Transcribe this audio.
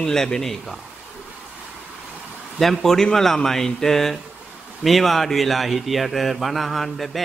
ලැබෙන එක. දැන් පොඩිම ළමයින්ට මේ වාඩි වෙලා හිටියට බණ අහන්න බෑ.